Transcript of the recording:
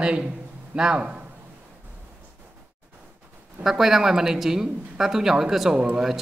Hình. Nào, ta quay ra ngoài màn hình chính, ta thu nhỏ cái cửa sổ.